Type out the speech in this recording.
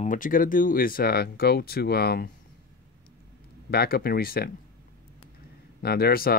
What you gotta do is go to backup and reset. Now there's